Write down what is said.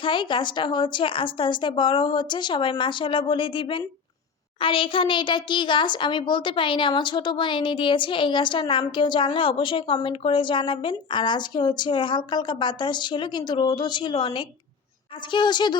গাছটা হচ্ছে আস্তে আস্তে বড় হচ্ছে, সবাই মাশাআল্লাহ বলে দিবেন। আর এখানে এটা কি গাছ আমি বলতে পারি না, আমার ছোটো বোন এনে দিয়েছে। এই গাছটার নাম কেউ জানলে অবশ্যই কমেন্ট করে জানাবেন। আর আজকে হচ্ছে হালকা হালকা বাতাস ছিল, কিন্তু রোদও ছিল অনেক। আজকে হচ্ছে।